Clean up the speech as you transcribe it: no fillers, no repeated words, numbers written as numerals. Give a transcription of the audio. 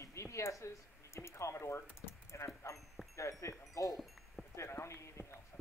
BBSs, you give me Commodore, and that's it. I'm gold. That's it. I don't need anything else.